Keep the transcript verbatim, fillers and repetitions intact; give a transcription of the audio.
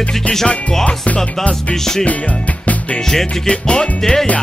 Gente que já gosta das bichinhas, tem gente que odeia.